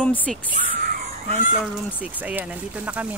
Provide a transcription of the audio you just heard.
Room 6. 9th floor room 6. Ayan, nandito na kami.